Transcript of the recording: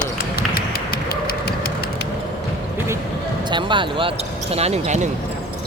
พี่บิ๊กแชมป์บ้าหรือว่าชนะ1แพ้1